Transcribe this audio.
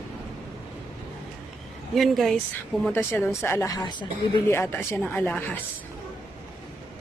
Yun guys, pumunta siya doon sa alahasa. Bibili ata siya ng alahas.